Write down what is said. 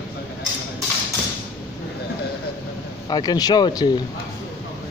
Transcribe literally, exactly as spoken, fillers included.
I can show it to you.